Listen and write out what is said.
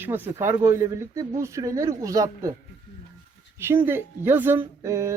Kargo ile birlikte bu süreleri uzattı. Şimdi yazın.